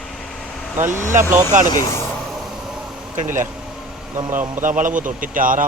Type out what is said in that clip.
നല്ല ബ്ലോക്കാണ് ഗൈസ്, കണ്ടില്ലേ? നമ്മൾ 9-ാം വളവ് തൊട്ടിട്ട് 6-ാം.